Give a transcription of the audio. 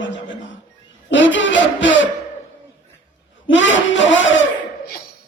যাবে না, অজু লাগবে, উলঙ্গ হয়ে।